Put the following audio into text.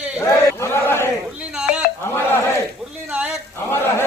Murali Naik Murali Naik.